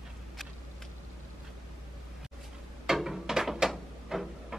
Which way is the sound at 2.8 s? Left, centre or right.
Centre.